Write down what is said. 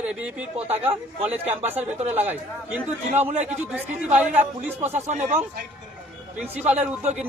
এবিভিপির পতাকা কলেজ ক্যাম্পাসের ভেতরে লাগাই, কিন্তু তৃণমূলের কিছু দুষ্কৃতী বাহিনীরা পুলিশ প্রশাসন এবং প্রিন্সিপালের উদ্যোগ।